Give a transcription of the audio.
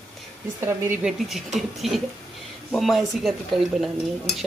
जिस तरह मेरी बेटी जी कहती है मम्मा ऐसी करके कढ़ी बनानी है।